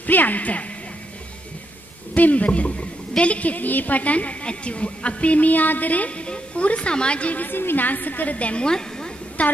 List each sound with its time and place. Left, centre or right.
0.0 s music: left
2.1 s a woman's voice: left
7.4 s a woman's voice: left
8.6 s a woman's voice: centre
9.4 s a woman's voice: left